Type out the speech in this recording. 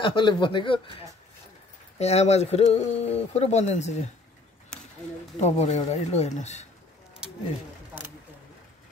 आमाले भनेको। ए आमा चाहिँ खुरु खुरु बनिदिन्छ यो टपर एउटा। ल हेर्नुहोस्। ए।